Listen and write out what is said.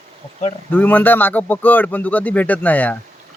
पकड. तुम्ही म्हणताय माका पकड, पण तुका ती भेटत नाही या.